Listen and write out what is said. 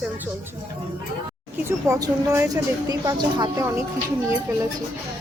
Sell চলছে। কিছু পছন্দ হয়েছে, দেখতেই পাচ্ছ হাতে অনেক কিছু নিয়ে ফেলেছি।